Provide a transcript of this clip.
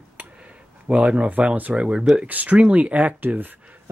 well, I don't know if violence is the right word, but extremely active.